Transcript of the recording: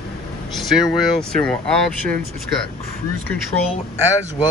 Steering wheel, steering wheel options. It's got cruise control as well.